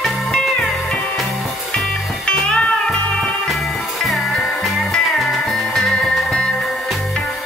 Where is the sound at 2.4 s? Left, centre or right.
Centre.